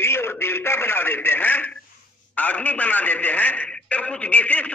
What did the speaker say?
और देवता बना देते हैं, आदमी बना देते हैं, तब कुछ विशेष।